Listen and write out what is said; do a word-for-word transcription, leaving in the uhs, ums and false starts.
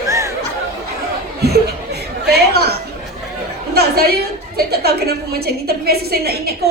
Perak. Entah, saya saya tak tahu kenapa macam ni, tapi biasa saya nak ingatkan.